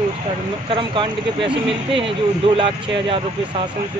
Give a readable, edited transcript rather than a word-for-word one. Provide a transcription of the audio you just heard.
उसका कर्म कांड के पैसे मिलते हैं जो 2,06,000 रुपये शासन से।